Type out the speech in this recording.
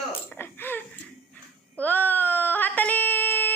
ও হাতালি।